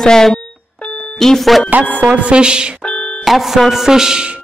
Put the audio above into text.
Fan. E for F for fish, F for fish.